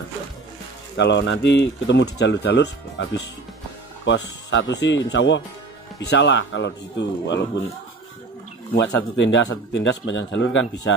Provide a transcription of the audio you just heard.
Kalau nanti ketemu di jalur-jalur habis pos 1 sih insya Allah bisa lah kalau di situ, walaupun muat satu tenda sepanjang jalur kan bisa.